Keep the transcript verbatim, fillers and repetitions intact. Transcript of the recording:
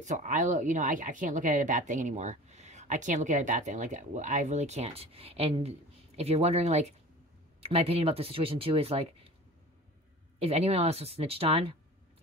So I, you know, I, I can't look at it a bad thing anymore. I can't look at it a bad thing. Like, I really can't. And if you're wondering, like, my opinion about the situation too is, like, if anyone else was snitched on,